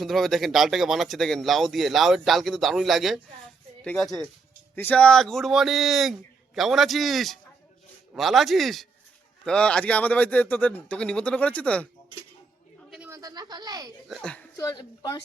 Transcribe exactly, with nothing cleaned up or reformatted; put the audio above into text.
সুন্দরভাবে দেখেন ডালটাকে বানাচ্ছে, দেখেন লাউ দিয়ে, লাউয়ের ডাল কিন্তু দারুণই লাগে। ঠিক আছে তিশা, গুড মর্নিং, কেমন আছিস? ভালো আছিস তো? আজকে আমাদের বাড়িতে তোদের তোকে নিমন্ত্রণ করেছে তো? আমাকে নিমন্ত্রণ না করলে। চল।